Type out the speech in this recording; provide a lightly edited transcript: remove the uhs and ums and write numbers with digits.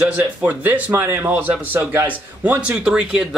Does it for this My Damn Hauls episode, guys. 1, 2, 3 Kid,